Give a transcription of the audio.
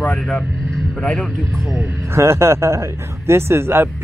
Brought it up, but I don't do cold. This is